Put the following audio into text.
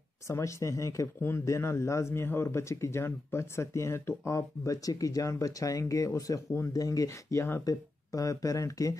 समझते हैं कि खून देना लाजमी है और बच्चे की जान बच सकती है, तो आप बच्चे की जान बचाएंगे, उसे खून देंगे। यहाँ पे पेरेंट की।